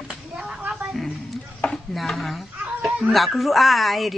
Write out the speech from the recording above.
Na ngak ju a.